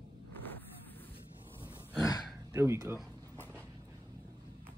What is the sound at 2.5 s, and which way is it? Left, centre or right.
Speech, centre.